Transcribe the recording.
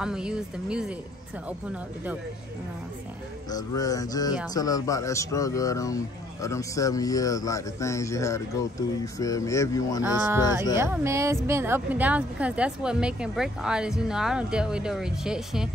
I'm gonna use the music to open up the door. You know what I'm saying? That's real. And just tell us about that struggle of them 7 years, like the things you had to go through, you feel me? If you want to express that. Yeah, man, it's been up and downs because that's what make and break artists. You know, I don't dealt with the rejection.